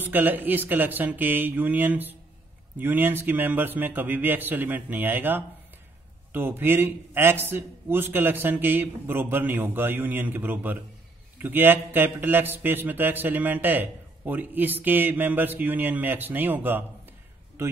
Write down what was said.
इस कलेक्शन के यूनियंस की मेंबर्स में कभी भी एक्स एलिमेंट नहीं आएगा, तो फिर एक्स उस कलेक्शन के बरोबर नहीं होगा यूनियन के बरोबर, क्योंकि capital x space में तो एक्स एलिमेंट है और इसके मेंबर्स की यूनियन में एक्स नहीं होगा। तो।